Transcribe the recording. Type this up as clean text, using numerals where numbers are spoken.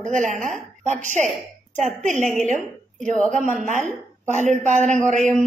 കൂടുതലാണ്. പക്ഷേ ചത്തില്ലെങ്കിലും രോഗം വന്നാൽ പാലുൽപാദനം കുറയും.